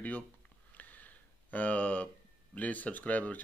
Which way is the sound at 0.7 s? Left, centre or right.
Left.